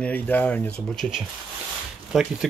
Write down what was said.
Idealnie, zobaczycie. Taki